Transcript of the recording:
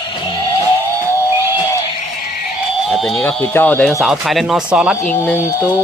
และตัวนี้ก็คือเจ้าไดโนเสาร์ไทแรนโนซอรัสอีกหนึ่งตั